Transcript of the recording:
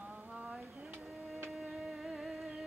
Haydi.